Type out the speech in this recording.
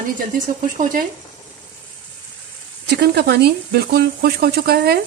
पानी जल्दी से खुश्क हो जाए। चिकन का पानी बिल्कुल खुश्क हो चुका है।